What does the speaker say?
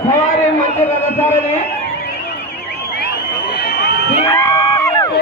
సవారీ మంచి రథసారథి.